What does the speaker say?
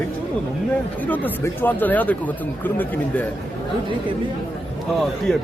맥주는 없네. 이런 데서 맥주 한 잔 해야 될 것 같은 그런 느낌인데. You drink a beer? 어, beer.